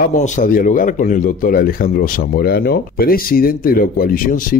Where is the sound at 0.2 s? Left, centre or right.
Left.